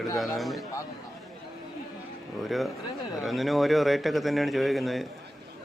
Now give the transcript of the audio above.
എടുക്കാനാണ്. ഓരോന്നിനും ഓരോ റേറ്റൊക്കെ തന്നെയാണ് ചോദിക്കുന്നത്.